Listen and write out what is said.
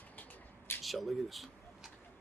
İnşallah gelir.